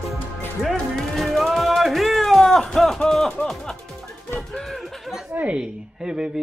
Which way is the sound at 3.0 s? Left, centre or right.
Centre.